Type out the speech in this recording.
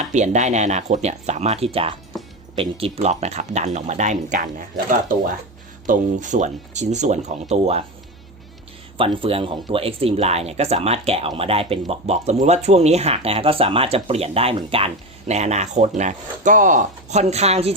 เปลี่ยนได้ในอนาคตเนี่ยสามารถที่จะ เป็น grip lock นะครับดันออกมาได้เหมือนกันนะแล้วก็ตัวตรงส่วนชิ้นส่วนของตัว ฟันเฟืองของตัว Extreme Line เนี่ยก็สามารถแกะออกมาได้เป็นบล็อกๆสมมุติว่าช่วงนี้หักนะฮะก็สามารถจะเปลี่ยนได้เหมือนกันในอนาคตนะก็ค่อนข้างที่